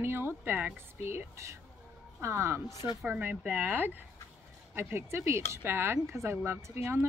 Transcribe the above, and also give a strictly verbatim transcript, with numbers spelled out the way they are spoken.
Old bag speech. Um, so for my bag, I picked a beach bag because I love to be on the